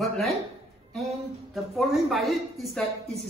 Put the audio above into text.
Birdland, and the following by it is that it is